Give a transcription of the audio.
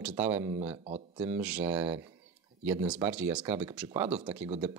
Czytałem o tym, że jednym z bardziej jaskrawych przykładów takiego